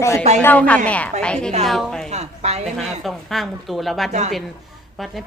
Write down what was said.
ไป คือเก่าค่ะแม่ไปคือเก่า ไป ค่ะไป ไปหา แม่ ช่องทางมุตูละวัดมันเป็นวัดใน